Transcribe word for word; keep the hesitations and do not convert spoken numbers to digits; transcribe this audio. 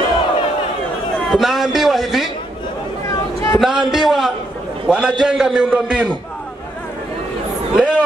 Tunaambiwa hivi, tunaambiwa wanajenga miundombinu leo.